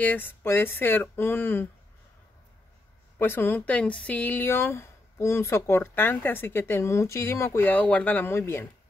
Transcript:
Puede ser un utensilio punzocortante, así que ten muchísimo cuidado, guárdala muy bien.